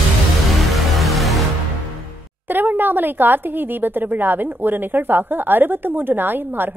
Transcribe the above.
திருவண்ணாமலை கார்த்திகை தீப திருவிழாவின் ஒரு நிகழ்வாக 63 நாயன்மார்கள்.